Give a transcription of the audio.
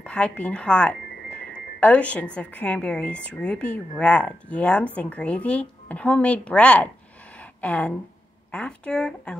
Piping hot, oceans of cranberries, ruby red, yams and gravy, and homemade bread. And after a